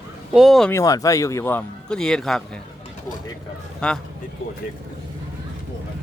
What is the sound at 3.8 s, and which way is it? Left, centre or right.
Speech, centre.